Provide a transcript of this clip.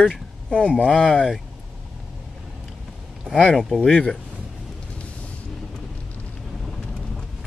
Oh my. I don't believe it.